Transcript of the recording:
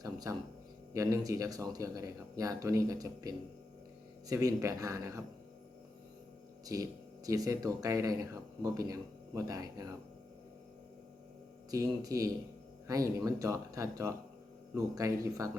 ซ้ำๆเดือนหนึ่งฉีดจาก2เทื่อก็ได้ครับ ยาตัวนี้ก็จะเป็น เซเว่น85นะครับ ฉีดใส่ตัวไก่ได้นะครับบ่เป็นหยังบ่ตายนะครับ จริงที่ให้นี่มันเจาะถ้าเจาะลูกไก่ที่ฟัก